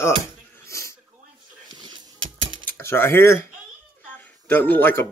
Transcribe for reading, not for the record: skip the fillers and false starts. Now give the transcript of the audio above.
It's right here. Doesn't look like a